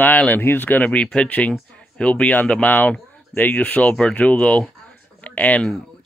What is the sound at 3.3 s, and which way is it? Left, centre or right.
Speech, left.